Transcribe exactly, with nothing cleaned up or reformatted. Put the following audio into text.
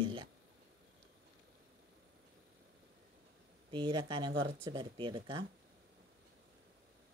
ഇല്ല. തീരെ കനം കുറച്ച് പരത്തിയെടുക്കാം.